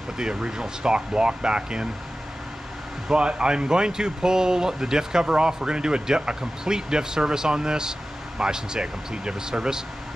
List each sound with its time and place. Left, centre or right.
0.2 s speech: centre
3.1 s speech: right